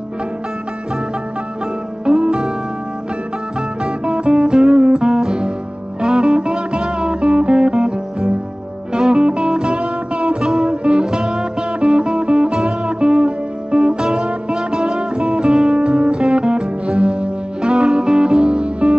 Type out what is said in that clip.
(no speech)